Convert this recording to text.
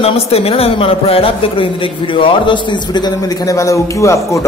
नमस्ते, मेरा नाम है मानव प्राय, आप देख रहे हो हिंदी टेक वीडियो। और दोस्तों इस वीडियो के अंदर मैं दिखाने वाला हूँ क्यों आपको।